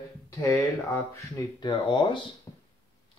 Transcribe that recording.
Teilabschnitte aus.